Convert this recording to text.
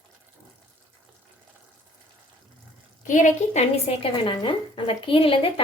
கீரைக்கு தண்ணி சேர்க்க வேணாங்க. அந்த கீரையிலேருந்தே.